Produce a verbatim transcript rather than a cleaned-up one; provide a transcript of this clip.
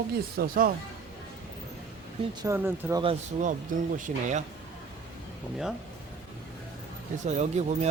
있어서 휠체어는 들어갈 수가 없는 곳이네요. 보면. 그래서 여기 보면.